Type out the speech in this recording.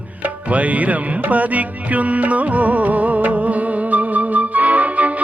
വൈരം പതിക്കുന്നുവോ?